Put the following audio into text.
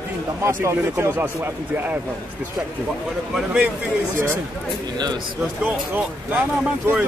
The People in the comments asking what happened to your eye, fam. It's distracting. But the main thing is, yeah, You nervous? Just don't No, man. Drawing.